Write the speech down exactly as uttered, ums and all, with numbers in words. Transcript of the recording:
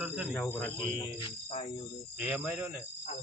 પછી સ્પ્રે માર્યો ને.